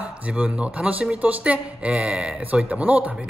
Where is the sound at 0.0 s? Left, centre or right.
Right.